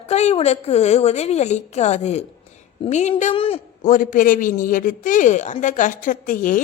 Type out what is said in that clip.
உனக்கு உதவி அளிக்காது. மீண்டும் ஒரு பிறவி நீ எடுத்து அந்த கஷ்டத்தையே.